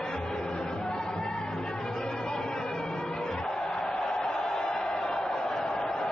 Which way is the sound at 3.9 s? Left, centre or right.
Centre.